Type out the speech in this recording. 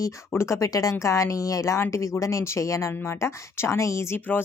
ఉడకపెట్టడం కానీ ఎలాంటివి కూడా నేను చేయను అనమాట. చాలా ఈజీ ప్రాసెస్.